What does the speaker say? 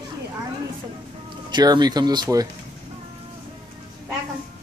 Jeremy, come this way. Back.